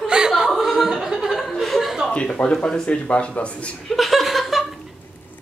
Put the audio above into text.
Keita, pode aparecer debaixo das.